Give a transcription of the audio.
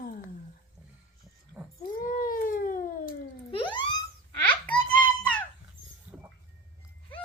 아구 잘한다.